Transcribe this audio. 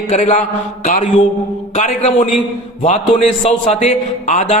કરેલા કાર્યો, કાર્યક્રમોની વાતોને સૌ સાથે આદાન.